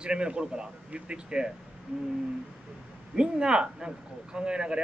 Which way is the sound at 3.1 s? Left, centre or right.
Centre.